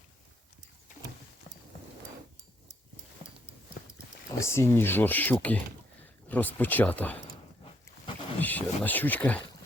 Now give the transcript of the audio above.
Осінній жор щуки розпочато. Ще одна щучка.